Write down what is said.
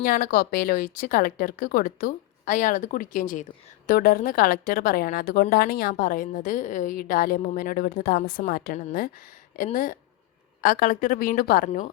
ഞാണ് കോപ്പയിലൊഴിച്ച് കളക്ടർക്ക് കൊടുത്തു. അയാളത് കുടിക്കുകയും ചെയ്തു. തുടർന്ന് കളക്ടർ പറയാണ്, അതുകൊണ്ടാണ് ഞാൻ പറയുന്നത് ഈ ഡാലിയമ്മൂമ്മേനോട് ഇവിടുന്ന് താമസം മാറ്റണമെന്ന് എന്ന് ആ കളക്ടർ വീണ്ടും പറഞ്ഞു.